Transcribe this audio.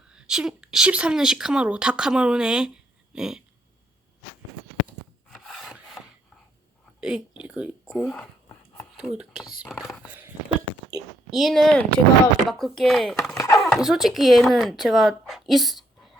13년식 카마로, 다 카마로네. 네. 이거 있고 또 이렇게 있습니다. 얘는 제가 막 그렇게 솔직히 얘는 제가.